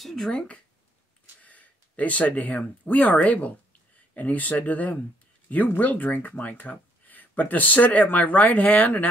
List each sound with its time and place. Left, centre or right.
0.3 s speech: left
1.4 s speech: left